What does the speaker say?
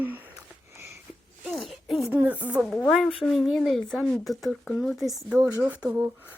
І не забуваємо, що мені не можна доторкнутися до жовтого.